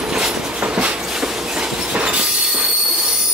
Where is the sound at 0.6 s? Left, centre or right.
Right.